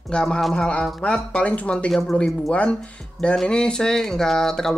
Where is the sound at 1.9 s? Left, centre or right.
Centre.